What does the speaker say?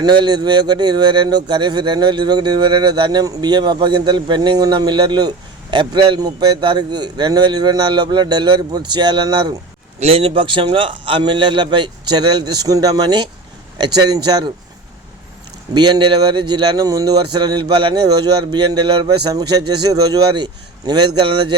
2021-22 ఖరీఫ్, 2021-22 ధాన్యం బియ్యం అప్పగింతలు పెండింగ్ ఉన్న మిల్లర్లు ఏప్రిల్ 30 తారీఖు 2024 లోపల డెలివరీ పూర్తి చేయాలన్నారు. లేని పక్షంలో ఆ మిల్లర్లపై చర్యలు తీసుకుంటామని హెచ్చరించారు. బియ్యం డెలివరీ జిల్లాను ముందు వరుసలో నిలపాలని, రోజువారీ బియ్యం డెలివరీపై సమీక్ష చేసి రోజువారీ నివేదికలు అందజేయాలని.